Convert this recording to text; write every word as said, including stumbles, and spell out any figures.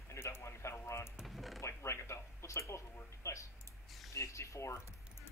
I knew that one kind of run, like rang a bell. Looks like both would work. Nice. D X D four.